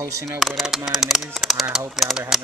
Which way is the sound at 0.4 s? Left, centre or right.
Centre.